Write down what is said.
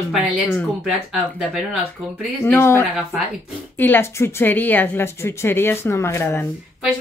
Els panellets comprats, depèn on els compris, No. és per agafar i... I les chucherías no m'agraden. Pues.